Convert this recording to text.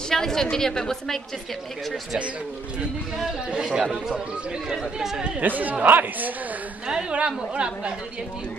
Shelly's doing video, but will somebody just get pictures too? This is nice.